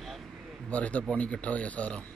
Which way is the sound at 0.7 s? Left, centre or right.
Centre.